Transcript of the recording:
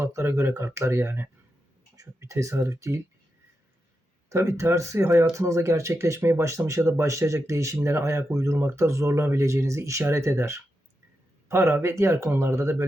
Oğlaklara göre kartlar yani. Çok bir tesadüf değil. Tabi tersi hayatınızda gerçekleşmeye başlamış ya da başlayacak değişimlere ayak uydurmakta zorlanabileceğinizi işaret eder. Para ve diğer konularda da böyle.